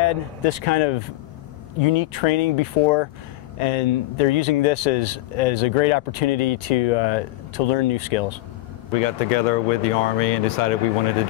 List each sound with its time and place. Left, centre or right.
0.0 s speech: left
8.9 s speech: left